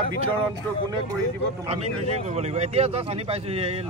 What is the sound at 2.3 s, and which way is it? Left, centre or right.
Speech, right.